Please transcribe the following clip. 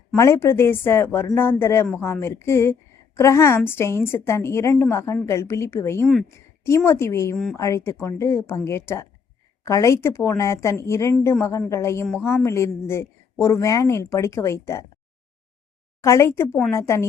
மலைப்பிரதேச வருடாந்திர முகாமிற்கு Graham stains தன் 2 மகன்கள் பிலிப்புவையும் தீமோத்தேயுவையும் அழைத்து கொண்டு பங்கேற்றார். களைத்து போன தன் 2 மகன்களையும் முகாமிலிருந்து ஒரு வேனில் படிக்க வைத்தார். களைத்து போன தன்